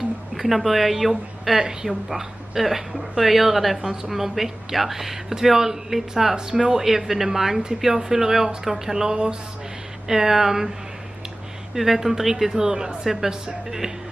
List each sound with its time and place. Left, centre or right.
0.4 s a woman's voice: centre
6.3 s speech: centre
6.8 s speech: centre
11.7 s speech: centre